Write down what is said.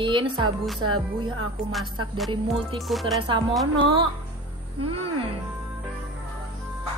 Sabu-sabu yang aku masak dari multi cooker Samono.